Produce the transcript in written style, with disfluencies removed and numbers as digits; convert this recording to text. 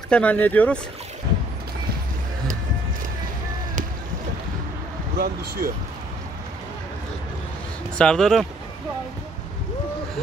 Temenni ediyoruz. Buran düşüyor. Serdar'ım.